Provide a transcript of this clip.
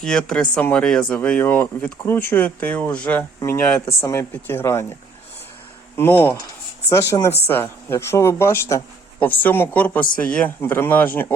Є три саморези, ви його відкручуєте і вже міняєте самий п'ятигранник. Но це ще не все. Якщо ви бачите, по всьому корпусі є дренажні.